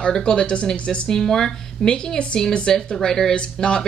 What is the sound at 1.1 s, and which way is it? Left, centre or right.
Speech, centre.